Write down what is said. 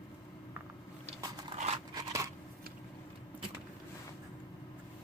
(no speech)